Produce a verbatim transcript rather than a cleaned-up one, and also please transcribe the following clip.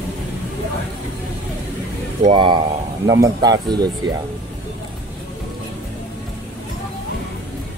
哇，那么大只的虾。